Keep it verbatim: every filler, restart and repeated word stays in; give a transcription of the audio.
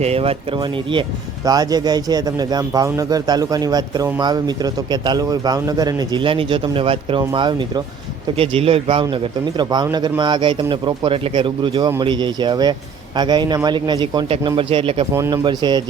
એ વાત કરવાની રહીએ તો આ જે ગાય છે તમને ગામ ભાવનગર તાલુકાની વાત કરવામાં આવે મિત્રો, તો કે તાલુકો ભાવનગર અને જિલ્લાની જો તમને વાત કરવામાં આવે મિત્રો, તો કે જિલ્લો ભાવનગર. તો મિત્રો, ભાવનગરમાં આ ગાય તમને પ્રોપર એટલે કે રૂબરૂ જોવા મળી જાય છે. હવે આ ગાયના માલિકના જે કોન્ટેક્ટ નંબર છે, એટલે કે ફોન નંબર છે.